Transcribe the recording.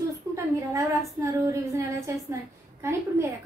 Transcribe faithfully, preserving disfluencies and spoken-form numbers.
చూసుకుంటాను మీరు ఎలా రాస్తున్నారు, రివిజన్ ఎలా చేస్తున్నారు. కానీ ఇప్పుడు మీరు.